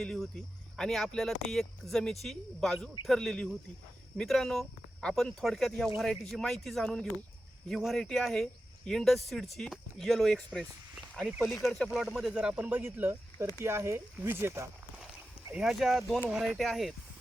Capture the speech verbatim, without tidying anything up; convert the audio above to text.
होती आणि आपल्याला ती एक जमेची बाजू ठरलेली होती. मित्रांनो, आपण थोडक्यात ह्या व्हरायटीची माहिती जाणून घेऊ. ही व्हरायटी आहे इंडस सीडची येलो एक्सप्रेस आणि पलीकडच्या प्लॉटमध्ये जर आपण बघितलं तर ती आहे विजेता. ह्या ज्या दोन व्हरायटी आहेत.